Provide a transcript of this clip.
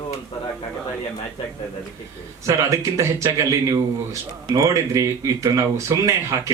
ಒಂಥರ ಕಾಕತಾಳೀಯ ಮ್ಯಾಚ್ ಆಗ್ತಾ ಇದೆ, ಅದಕ್ಕೆ ಕೇಳಿ. ಸರ್, ಅದಕ್ಕಿಂತ ಹೆಚ್ಚಾಗಿ ಅಲ್ಲಿ ನೀವು ನೋಡಿದ್ರಿ, ಇತ್ತು ನಾವು ಸುಮ್ಮನೆ ಹಾಕಿ.